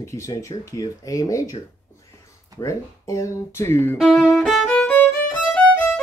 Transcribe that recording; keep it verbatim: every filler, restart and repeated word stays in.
Key signature, key of A major. Ready? And two.